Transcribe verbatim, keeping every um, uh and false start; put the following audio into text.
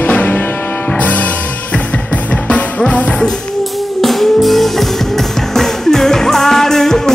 You had it.